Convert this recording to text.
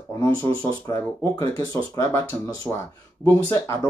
Ɔno nso subscribe. Wo click subscribe button no so a, wobɛhu sɛ adɔ.